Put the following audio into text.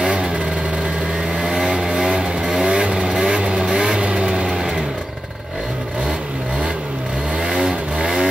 (no speech)